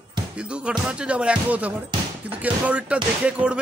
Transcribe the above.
কিন্তু ঘটনা হচ্ছে যে আবার একও হতে পারে, কিন্তু কেউ কারোরটা দেখে করবে।